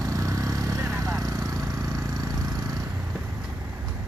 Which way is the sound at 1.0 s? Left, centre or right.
Right.